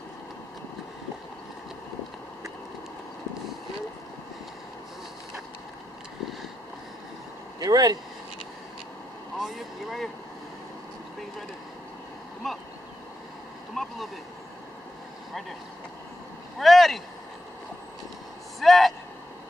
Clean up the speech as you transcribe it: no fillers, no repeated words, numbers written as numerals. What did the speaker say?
Get ready. Oh, you're right here. Your fingers right there. Come up. Come up a little bit. Right there. Ready. Set.